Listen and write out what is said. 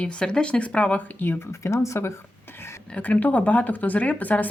І в сердечних справах, і в фінансових. Крім того, багато хто з риб зараз.